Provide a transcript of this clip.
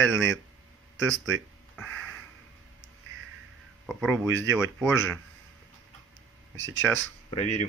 Реальные тесты попробую сделать позже. А сейчас проверим.